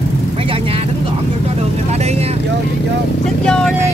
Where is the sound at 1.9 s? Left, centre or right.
Right.